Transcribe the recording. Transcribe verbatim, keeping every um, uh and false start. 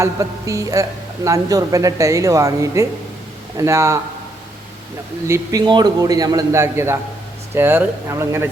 നാൽപ്പത്തി അഞ്ച് ഉറുപ്പ്യന്റെ ടൈല് വാങ്ങിയിട്ട് പിന്നെ ലിപ്പിങ്ങോട് കൂടി നമ്മൾ എന്താക്കിയതാ, സ്റ്റെയർ നമ്മളിങ്ങനെ.